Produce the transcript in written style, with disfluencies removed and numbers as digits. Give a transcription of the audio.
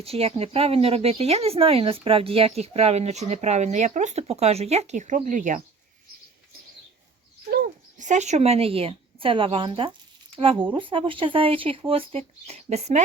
Чи як неправильно робити. Я не знаю насправді, як їх правильно чи неправильно. Я просто покажу, як їх роблю я. Ну, все, що в мене є, це лаванда, лагурус або ще заячий хвостик, безсмертник.